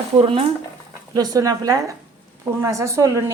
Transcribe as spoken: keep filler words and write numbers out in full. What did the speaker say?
पूर्ण लसूण आपला पूर्ण असा सोलून.